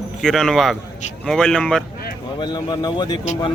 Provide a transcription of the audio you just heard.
Kiran Wagh. Mobile number? Mobile number 9049.